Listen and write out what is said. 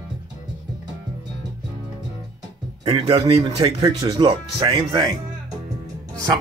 And it doesn't even take pictures. Look, same thing.